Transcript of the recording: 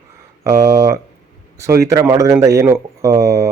so ಈ ಥರ ಮಾಡೋದ್ರಿಂದ ಏನು